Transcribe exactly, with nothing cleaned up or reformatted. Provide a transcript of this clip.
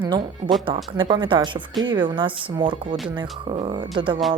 Ну, бо так. Не пам'ятаю, що в Києві у нас моркву до них е, додавали.